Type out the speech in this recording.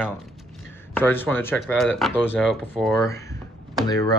So I just want to check those out before when they arrive.